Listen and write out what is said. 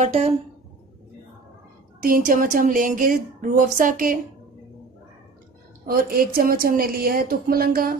Water, 3 चम्मच हम लेंगे रूह अफ़ज़ा के और 1 चम्मच हमने लिया है तुख्म मलंगा।